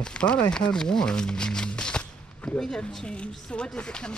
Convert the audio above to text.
I thought I had one. We have change. So what does it come